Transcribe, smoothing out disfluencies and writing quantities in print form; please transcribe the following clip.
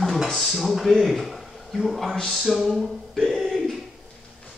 You look so big. You are so big.